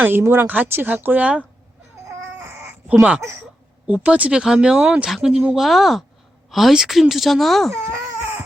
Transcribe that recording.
이모랑 같이 갈 거야. 봄아, 오빠 집에 가면 작은 이모가 아이스크림 주잖아.